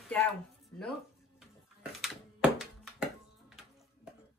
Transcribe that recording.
Chao nước.